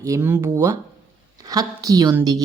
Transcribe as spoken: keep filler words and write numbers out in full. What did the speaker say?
ಎಂಬುವ ಹಕ್ಕಿಯೊಂದಿಗೆ.